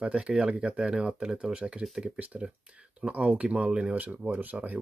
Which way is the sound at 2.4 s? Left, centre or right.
Right.